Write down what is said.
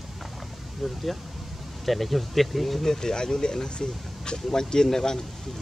យកទៅទៀត តែយកទៅទៀត ទេអាយុលាកណាស៊ីបាញ់ជៀនដែរបាន។